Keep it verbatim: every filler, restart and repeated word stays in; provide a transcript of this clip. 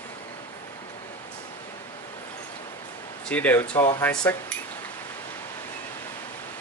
Chia đều cho hai sách.